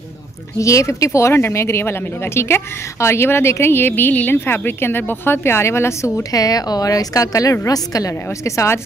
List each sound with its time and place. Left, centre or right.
0.6 s speech: left